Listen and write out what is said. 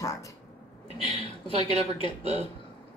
If I could ever get the